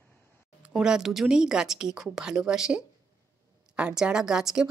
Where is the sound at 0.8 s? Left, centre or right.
Centre.